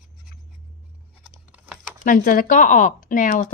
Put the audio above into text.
มันจะก็ออกแนว